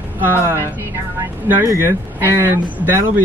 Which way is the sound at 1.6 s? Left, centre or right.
Right.